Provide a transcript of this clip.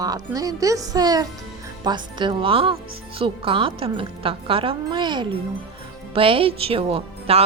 Шоколадний десерт, пастила з цукатами та карамелью, печиво та